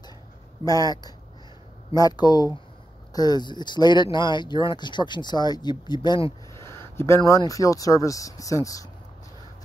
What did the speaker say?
Mac, Matco, because it's late at night. You're on a construction site. You've been running field service since